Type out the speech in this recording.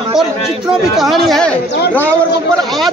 और जितना भी कहानी है रावण के ऊपर आज।